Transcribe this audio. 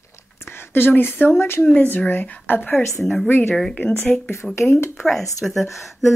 There's only so much misery a person, a reader, can take before getting depressed with the